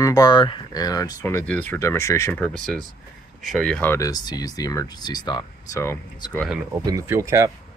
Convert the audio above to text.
Bar, and I just want to do this for demonstration purposes, show you how it is to use the emergency stop. So let's go ahead and open the fuel cap.